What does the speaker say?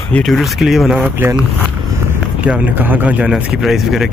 ये टूरिस्ट के लिए बना हुआ प्लान कि आपने कहाँ कहाँ जाना है, इसकी प्राइस वगैरह।